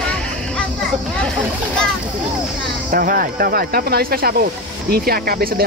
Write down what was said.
Então vai, tampa o nariz, fecha a boca. E enfia a cabeça dentro.